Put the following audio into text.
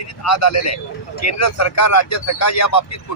आज आलेलं आहे. केंद्र सरकार, राज्य सरकार या बाबतीत.